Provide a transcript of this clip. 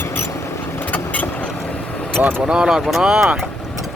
รอดบ่นอรอดบ่นอ